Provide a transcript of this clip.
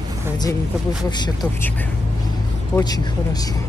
В день. Это будет вообще топчик. Очень хорошо.